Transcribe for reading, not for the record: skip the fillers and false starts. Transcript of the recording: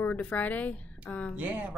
Forward to Friday. Yeah.